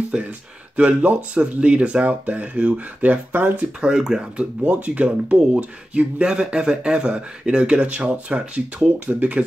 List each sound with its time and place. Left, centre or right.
0.1 s speech: centre; by 3.6 s right
3.8 s speech: centre